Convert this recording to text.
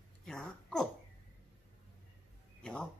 Ja, kom. Ja.